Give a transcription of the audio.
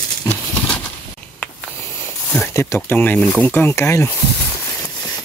Rồi, tiếp tục trong này mình cũng có một cái luôn.